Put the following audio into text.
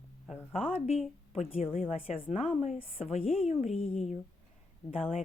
Габі поділилася з нами своєю мрією. Далеко.